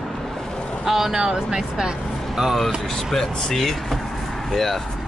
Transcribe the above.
Oh no, it was my spit. Oh, it was your spit, see? Yeah.